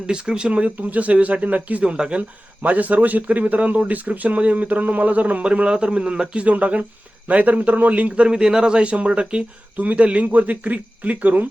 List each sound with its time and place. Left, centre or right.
0.1 s speech: right
0.8 s a man's voice: right
1.8 s speech: right
2.6 s a man's voice: right
8.3 s speech: centre
9.7 s a man's voice: right